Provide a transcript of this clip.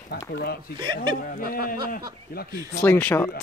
Paparazzi get everywhere. You're lucky Slingshot.